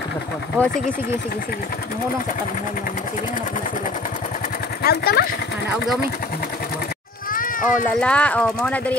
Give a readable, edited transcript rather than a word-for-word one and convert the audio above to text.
Oh, sige, sige, sige, sige. Muhunong sa tanong. Sige na na sila. Naog ta ma? Ah, naog daw mi. Oh, lala. Oh, mao na diri.